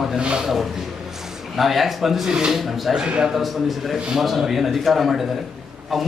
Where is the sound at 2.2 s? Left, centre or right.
Centre.